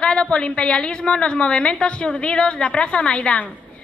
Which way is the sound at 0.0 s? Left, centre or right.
Left.